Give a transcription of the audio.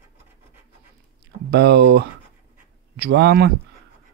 Bo Drum.